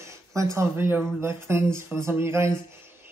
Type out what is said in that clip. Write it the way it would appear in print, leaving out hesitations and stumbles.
My top video like things for some of you guys.